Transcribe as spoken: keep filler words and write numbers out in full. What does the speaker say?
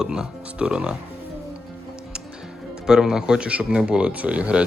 Одна сторона. Тепер вона хоче, щоб не було цієї гарячої.